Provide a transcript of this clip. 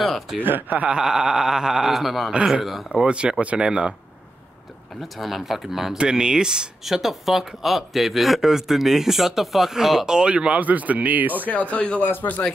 Off, dude. It was my mom, for sure, though. What's her name, though? I'm not telling my fucking mom's name. Denise? Shut the fuck up, David. It was Denise. Shut the fuck up. Oh, your mom's name's Denise. Okay, I'll tell you the last person I